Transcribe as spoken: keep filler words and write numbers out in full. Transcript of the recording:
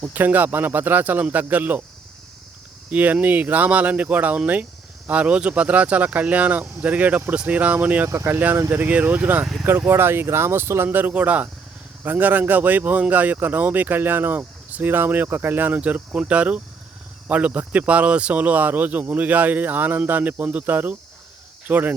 ముఖ్యంగా మన భద్రాచలం దగ్గరలో ఈ అన్ని గ్రామాలన్నీ కూడా ఉన్నాయి. ఆ రోజు భద్రాచల కళ్యాణం జరిగేటప్పుడు, శ్రీరాముని యొక్క కళ్యాణం జరిగే రోజున ఇక్కడ కూడా ఈ గ్రామస్తులందరూ కూడా రంగరంగ వైభవంగా ఈ యొక్క నవమి కళ్యాణం, శ్రీరాముని యొక్క కళ్యాణం జరుపుకుంటారు. వాళ్ళు భక్తి పారవస్యంలో ఆ రోజు మునిగా ఆనందాన్ని పొందుతారు. చూడండి.